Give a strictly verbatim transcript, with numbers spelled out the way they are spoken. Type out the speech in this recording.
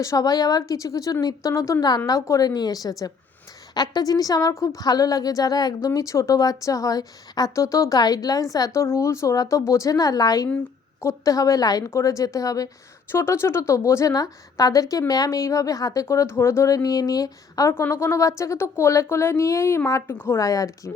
সবাই আবার কিছু কিছু নিত্য নতুন রান্নাও করে নিয়ে এসেছে। একটা জিনিস আমার খুব ভালো লাগে, যারা একদমই ছোট বাচ্চা হয়, এত তো গাইডলাইন্স, এত রুলস, ওরা তো বোঝে না, লাইন করতে হবে, লাইন করে যেতে হবে, ছোট ছোট তো বোঝে না, তাদেরকে ম্যাম এইভাবে হাতে করে ধরে ধরে নিয়ে নিয়ে, আবার কোনো কোনো বাচ্চাকে তো কোলে কোলে নিয়েই মাঠ ঘোরায় আর কি।